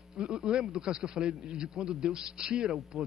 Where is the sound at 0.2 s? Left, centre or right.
Right.